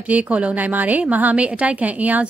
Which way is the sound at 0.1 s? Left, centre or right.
Right.